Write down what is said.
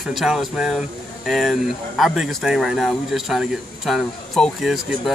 Different challenge, man. And our biggest thing right now, we just trying to focus, get better.